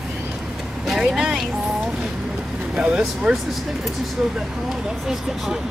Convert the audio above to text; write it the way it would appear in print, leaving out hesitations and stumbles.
Very nice. Now this, where's the stick? It's just go back home. That's the stick shift.